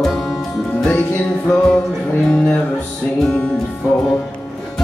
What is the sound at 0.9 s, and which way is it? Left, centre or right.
Music, left.